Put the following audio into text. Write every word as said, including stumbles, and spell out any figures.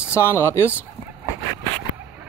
Zahnrad ist.